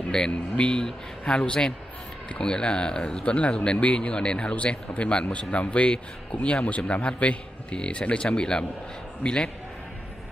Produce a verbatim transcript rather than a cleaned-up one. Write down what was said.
Đèn bi halogen thì có nghĩa là vẫn là dùng đèn bi nhưng mà đèn halogen. Còn phiên bản một chấm tám V cũng như là một chấm tám hát vê thì sẽ được trang bị là bi led.